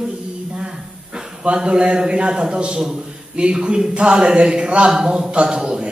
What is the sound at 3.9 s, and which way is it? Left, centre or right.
A woman's voice, right.